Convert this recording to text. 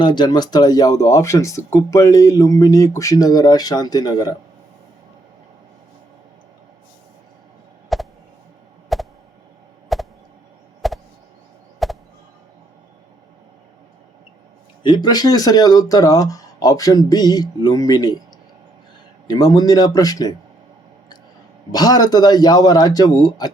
ಜನ್ಮಸ್ಥಳ ಯಾವುದು? ಆಪ್ಷನ್ಸ್: ಕುಪ್ಪಳ್ಳಿ, ಲುಂಬಿನಿ, ಕುಶಿನಗರ, ಶಾಂತಿನಗರ. ಈ ಪ್ರಶ್ನೆಗೆ ಸರಿಯಾದ ಉತ್ತರ ಆಪ್ಷನ್ ಬಿ ಲುಂಬಿನಿ. ನಿಮ್ಮ ಮುಂದಿನ ಪ್ರಶ್ನೆ, ಭಾರತದ ಯಾವ ರಾಜ್ಯವು